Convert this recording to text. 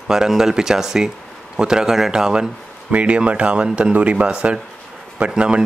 Warangal 85, Uttarakhand 58, medium 58, tandoori 62, Patna Mandi.